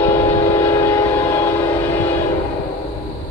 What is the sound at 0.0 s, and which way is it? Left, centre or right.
Train, centre.